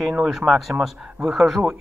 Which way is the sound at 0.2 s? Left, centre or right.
Centre.